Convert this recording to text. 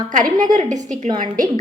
కరీంనగర్ డిస్టిక్లో అండి.